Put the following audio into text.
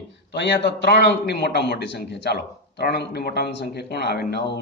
તો અહીંયા તો 3 અંકની મોટા મોટી સંખ્યા. ચાલો, 3 અંકની મોટામાં સંખ્યા કોણ આવે? 9.